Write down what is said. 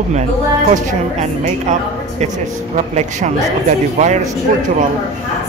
Movement, costume and makeup, its reflections of the diverse cultural